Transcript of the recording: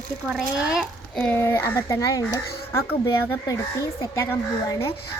കുറേ അബദ്ധങ്ങളുണ്ട്, അതൊക്കെ ഉപയോഗപ്പെടുത്തി സെറ്റാക്കാൻ പോവാണ്.